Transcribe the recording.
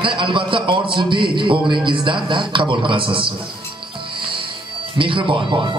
Albatta Orzubek o'g'lingizdan qabul qilasiz. Mehribon.